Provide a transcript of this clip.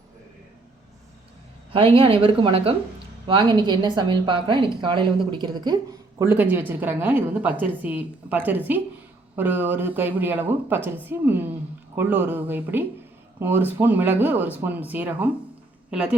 ஹாய்ங்க, அனைவருக்கும் வணக்கம். வாங்க, இன்றைக்கி என்ன சமையல் பார்க்கலாம். இன்றைக்கி காலையில் வந்து குடிக்கிறதுக்கு கொள்ளு கஞ்சி வச்சுருக்கிறாங்க. இது வந்து பச்சரிசி ஒரு கைப்பிடி அளவு பச்சரிசி, கொள்ளு ஒரு கைப்பிடி, ஒரு ஸ்பூன் மிளகு, ஒரு ஸ்பூன் சீரகம் எல்லாத்தையும்.